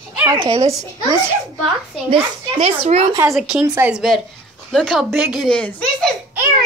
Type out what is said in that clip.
Okay, this room has a king size bed. Look how big it is. This is Eric.